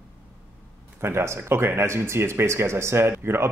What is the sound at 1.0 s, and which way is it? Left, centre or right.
A man's voice, right.